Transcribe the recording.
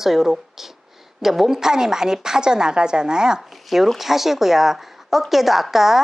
요렇게. 이게 몸판이 많이 파져나가잖아요. 요렇게 하시고요. 어깨도 아까